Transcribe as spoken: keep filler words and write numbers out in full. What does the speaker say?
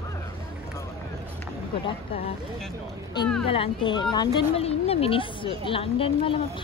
ගොඩක් එංගලන්තේ ලන්ඩන් වල ඉන්න මිනිස්සු ලන්ඩන් වලම.